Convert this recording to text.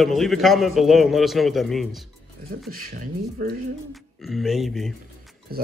Leave a comment below and let us know what that means. Is that the shiny version? Maybe.